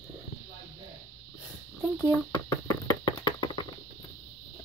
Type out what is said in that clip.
Thank you.